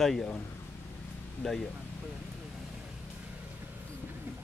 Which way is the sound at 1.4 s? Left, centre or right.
Centre.